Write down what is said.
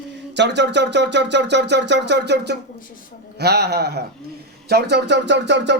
চড় চড় চড় চড় চড় চড় চড় চড় চড় চড় চড় চড়। হ্যাঁ হ্যাঁ হ্যাঁ, চড় চড় চড় চড় চড় চড়।